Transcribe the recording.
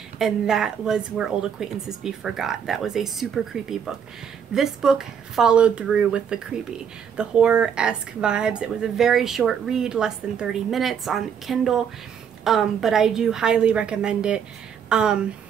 And that was Where Old Acquaintances Be Forgot. That was a super creepy book. This book followed through with the creepy, the horror-esque vibes. It was a very short read, less than 30 minutes on Kindle, but I do highly recommend it.